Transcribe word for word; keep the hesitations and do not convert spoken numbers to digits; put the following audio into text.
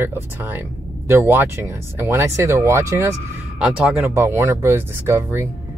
Of time. They're watching us. And when I say they're watching us, I'm talking about Warner Brothers Discovery.